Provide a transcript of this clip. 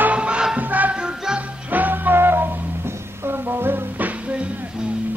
Much that you just tremble, tremble in the street.